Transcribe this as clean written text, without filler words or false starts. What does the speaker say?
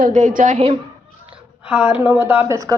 द्यायचा आहे. हार न होता अभ्यास.